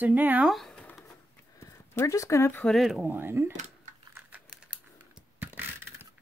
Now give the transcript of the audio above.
So now we're just going to put it on.